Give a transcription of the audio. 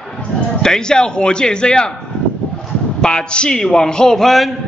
等一下火箭这样，把气往后喷。